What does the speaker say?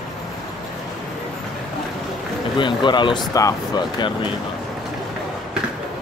E qui ancora lo staff che arriva.